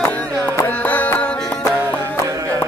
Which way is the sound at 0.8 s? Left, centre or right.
Left.